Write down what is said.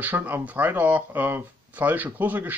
Schon am Freitag falsche Kurse